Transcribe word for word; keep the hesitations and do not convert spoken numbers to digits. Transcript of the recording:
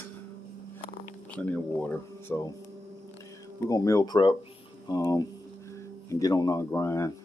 Plenty of water. So we're gonna meal prep, um, and get on our grind.